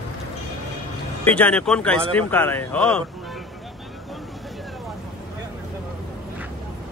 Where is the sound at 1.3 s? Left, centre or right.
Centre.